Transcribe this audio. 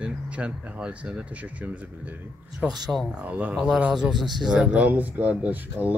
Kənd əhalisinə də təşəkkürümüzü bildiririk. Çox sağ olun. Allah razı olsun sizlərdən. Ramiz qardaş, Allah.